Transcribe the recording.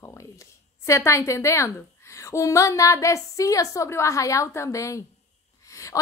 Com ele. Você está entendendo? O maná descia sobre o arraial também.